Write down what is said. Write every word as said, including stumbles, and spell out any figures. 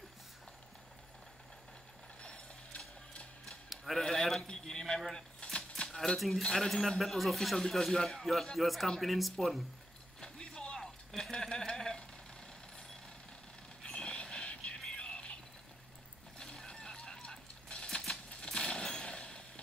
I don't, I, I don't, I don't think I don't think that bet was official because you had you had you was camping in spawn.